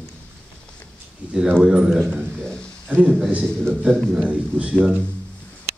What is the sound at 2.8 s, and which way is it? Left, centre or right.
Speech, right.